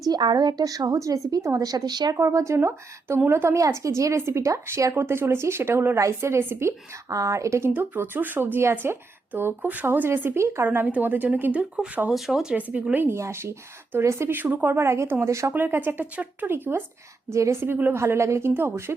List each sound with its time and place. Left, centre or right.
0.1 s a woman's voice: right
2.1 s speech: right
7.1 s speech: right
7.7 s speech: right
10.7 s speech: right
12.1 s speech: centre
12.7 s speech: right
13.1 s speech: right
14.8 s speech: right
15.3 s speech: right
15.5 s speech: right
17.2 s speech: right
18.0 s speech: right